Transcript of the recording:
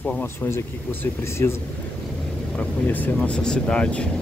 Informações aqui que você precisa para conhecer a nossa cidade.